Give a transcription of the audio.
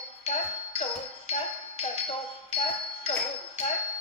Tak, tom, tak, ta, tom, tak, tom, tak.